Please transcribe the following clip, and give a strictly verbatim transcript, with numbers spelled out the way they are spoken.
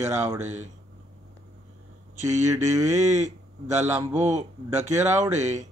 راوړې، چې یې ډیوې د لمبو ډکې راوړې.